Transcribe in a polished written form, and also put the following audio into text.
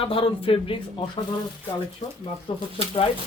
অসাধারণ ফেব্রিক্স, অসাধারণ কালেকশন, মাত্র হচ্ছে প্রায়।